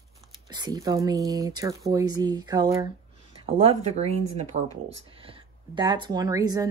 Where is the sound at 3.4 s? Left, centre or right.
Right.